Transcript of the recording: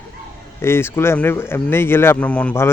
এই স্কুলে এমনিই গেলে আপনার মন ভালো।